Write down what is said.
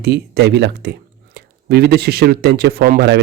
द्यावी लागते. विविध शिष्यवृत्त्यांचे फॉर्म भरावे.